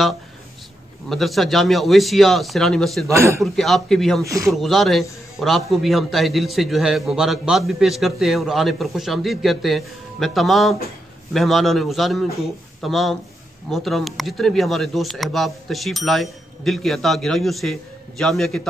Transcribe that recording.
मदरसा जामिया ओवैसिया सिरानी मस्जिद बहावलपुर के आपके भी हम शुक्रगुजार हैं और आपको भी हम तहे दिल से जो है मुबारकबाद भी पेश करते हैं और आने पर खुश आमदीद कहते हैं। मैं तमाम मेहमानान मुज़ामिन को, तमाम मोहतरम जितने भी हमारे दोस्त अहबाब तशरीफ़ लाए, दिल की अता गिराइयों से जामिया के।